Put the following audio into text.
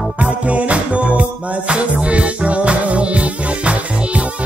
I can't ignore my suspicion.